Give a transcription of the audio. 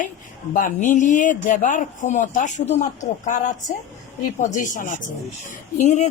বা মিলিয়ে দেবার ক্ষমতা শুধুমাত্র কার আছে? প্রিপোজিশন আছে। ইংরেজি।